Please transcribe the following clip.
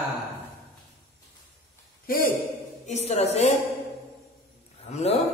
ठीक, इस तरह से हम लोग।